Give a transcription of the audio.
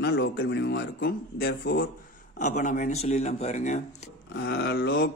Local மினிமமாக இருக்கும். Therefore அப்போ நம்ம என்ன சொல்லிடலாம் பாருங்க.